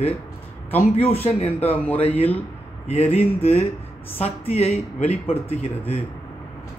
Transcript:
கம்பியூஷன் என்ற முறையில் எரிந்து சக்தியை வெளிப்படுத்துகிறது.